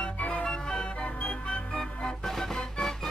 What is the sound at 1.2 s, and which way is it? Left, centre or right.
Music, left.